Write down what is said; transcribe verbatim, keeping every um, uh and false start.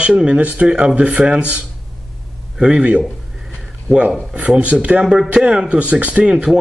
Ministry of Defense reveal. Well, from September tenth to sixteenth,